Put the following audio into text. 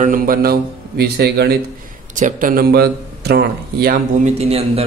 Number 9, વિષય ગણિત, chapter number 3, યામ ભૂમિતિની અંદર.